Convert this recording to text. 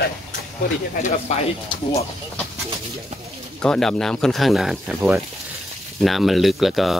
ปกติที่ใครได้แบบไปบวก ก็ดำน้ำค่อนข้างนานนะเพราะว่า น้ำมันลึกแล้วก็